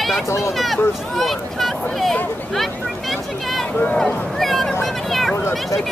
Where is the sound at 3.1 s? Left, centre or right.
Centre.